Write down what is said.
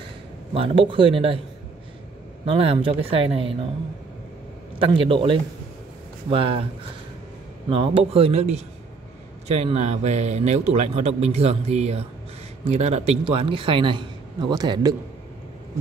Và nó bốc hơi lên đây. Nó làm cho cái khay này nó tăng nhiệt độ lên và nó bốc hơi nước đi. Cho nên là về nếu tủ lạnh hoạt động bình thường thì người ta đã tính toán cái khay này nó có thể đựng.